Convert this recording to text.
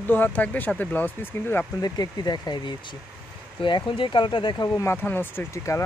হাত থাকবে, সাথে ব্লাউজ পিস কিন্তু আপনাদেরকে একটি দেখাই দিয়েছি। তো এখন যে কালারটা দেখাবো মাথা নষ্ট একটি কালার।